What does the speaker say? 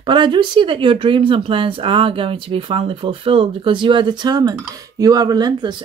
But I do see that your dreams and plans are going to be finally fulfilled because you are determined, you are relentless.